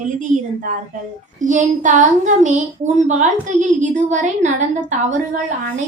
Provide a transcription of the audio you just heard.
எழுதியிருந்தார்கள். என் தங்கமே, உன் வாழ்க்கையில் இதுவரை நடந்த தவறுகள்.